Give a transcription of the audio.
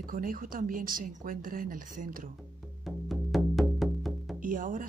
El conejo también se encuentra en el centro. Y ahora.